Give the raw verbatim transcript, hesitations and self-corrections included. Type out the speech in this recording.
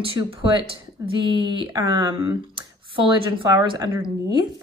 To put the um, foliage and flowers underneath.